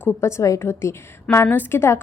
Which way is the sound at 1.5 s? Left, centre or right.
Left.